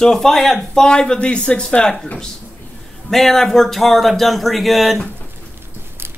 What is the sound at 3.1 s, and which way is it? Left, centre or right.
A man's voice, centre.